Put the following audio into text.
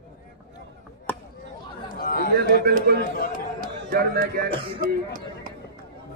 ये भी बिल्कुल जड़ में गेंद की थी।